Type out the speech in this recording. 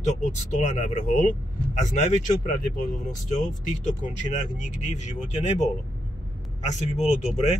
To od stola navrhol a s najväčšou pravdepodobnosťou v týchto končinách nikdy v živote nebol. Asi by bolo dobre,